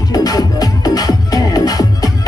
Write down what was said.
(no speech)